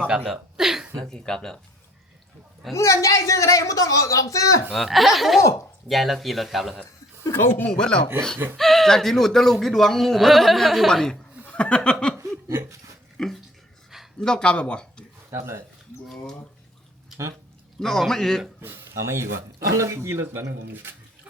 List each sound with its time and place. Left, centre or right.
0.3 s a sound: centre
1.1 s speech: centre
2.7 s speech: left
4.7 s speech: centre
5.4 s speech: left
5.9 s speech: centre
7.3 s speech: left
7.7 s speech: centre
11.4 s chuckle: centre
12.2 s laughter: right
13.1 s speech: centre
15.3 s speech: right
17.7 s speech: centre
18.6 s speech: right